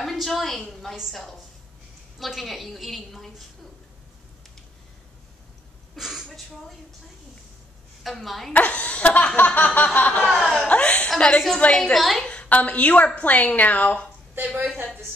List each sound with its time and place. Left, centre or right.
0.0 s a woman's voice: centre
2.1 s a woman's voice: centre
5.9 s speech: centre
8.0 s a woman's voice: centre
8.5 s a woman's voice: left
9.9 s snicker: left
10.4 s speech: centre
10.7 s a woman's voice: left
12.0 s a woman's voice: centre
12.3 s a woman's voice: left
14.4 s a woman's voice: right